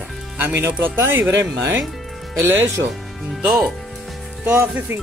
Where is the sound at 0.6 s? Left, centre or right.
Right.